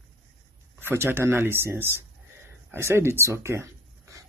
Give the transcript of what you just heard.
for chart analysis. I said it's okay.